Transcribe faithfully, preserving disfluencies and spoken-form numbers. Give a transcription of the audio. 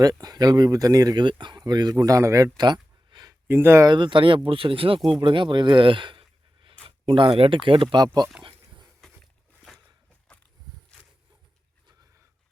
LPP தண்ணி இருக்குது. அப்புறம் இதுக்கு உண்டான ரேட் தான். இந்த இது தனியாக பிடிச்சிருந்துச்சின்னா கூப்பிடுங்க. அப்புறம் இது உண்டான ரேட்டு கேட்டு பார்ப்போம்.